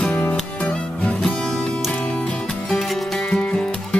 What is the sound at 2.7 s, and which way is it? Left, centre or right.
Music, centre.